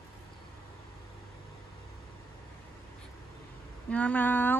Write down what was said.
Meow.